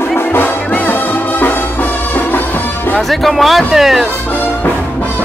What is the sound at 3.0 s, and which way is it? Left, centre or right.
Speech, centre.